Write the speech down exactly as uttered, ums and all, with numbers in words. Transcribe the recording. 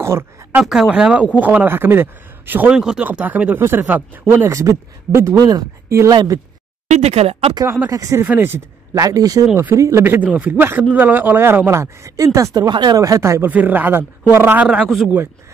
Qor appkan waxyaabaha uu kuu qabana waxaa kamid ah shaqooyinka horta uu qabto. Waxaa kamid ah wuxuu sarifaa one x bet, Bet Winner iyo Line Bet. Midda kale, appkan wax markaa ka sarifanaysid, lacag dhigashadana waa free, la bixidana waa free, wax khidmada oo lagaa rabo ma lahan. Intaas tan waxa dheera waxay tahay, bal fiiri raaxadan, waa raaxa raaxa ku sug waay.